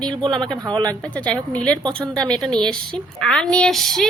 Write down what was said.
নীল বল আমাকে ভালো লাগবে। তো যাই হোক, নীলের পছন্দে আমি এটা নিয়ে এসেছি। আর নিয়ে এসেছি